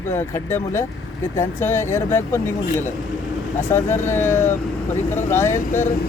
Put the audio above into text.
खड्ड्यामुळे की त्यांचं एअरबॅग पण निघून गेलं. असा जर परिकरण राहील तर.